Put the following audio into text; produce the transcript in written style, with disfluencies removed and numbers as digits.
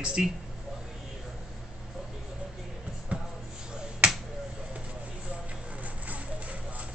60.